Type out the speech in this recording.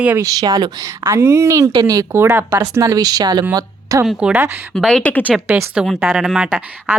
విషయాలు అన్నింటినీ కూడా, పర్సనల్ విషయాలు మొత్తం కూడా బయటికి చెప్పేస్తూ ఉంటారనమాట.